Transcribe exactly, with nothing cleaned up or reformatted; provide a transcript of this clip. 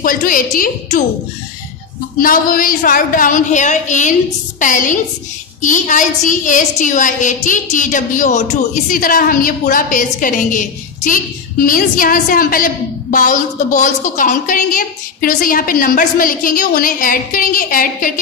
Equal to eighty two. Now we will write down here in spellings E I G S T Y A T T W O two. इसी तरह हम ये पूरा page करेंगे, ठीक। Means यहाँ से हम पहले बाउल बॉल्स को काउंट करेंगे, फिर उसे यहाँ पे नंबर्स में लिखेंगे, उन्हें ऐड करेंगे, ऐड करके।